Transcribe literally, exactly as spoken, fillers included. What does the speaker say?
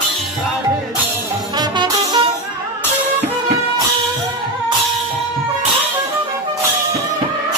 (no speech)